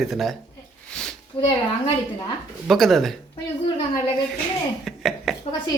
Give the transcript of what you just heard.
ಇತ್ತನ? ಉದಯ ಅಂಗಡಿ ಇತ್ತನ. ಬೊಕ್ಕದದೆ. ಒಂಜಿ ಗೂರ್ಗ ಅಂಗಡಿ ಇತ್ತನೆ. ಬೊಕ.